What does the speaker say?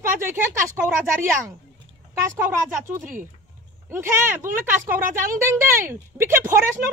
Pajoi khe Kaskau Raja Reang, Kaskau Raja Chudri. Hing khe bung le Kaskau Raja ong dei dei, bikhe forest no.